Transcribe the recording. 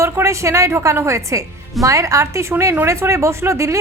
জোর করে সেনায় ঢোকানো হয়েছে। মায়ের আরতি শুনে নড়ে চড়ে বসল দিল্লি।